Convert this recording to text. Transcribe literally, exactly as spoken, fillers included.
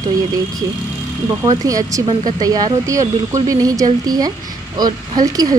तो ये देखिए बहुत ही अच्छी बनकर तैयार होती है और बिल्कुल भी नहीं जलती है और हल्की हल्की।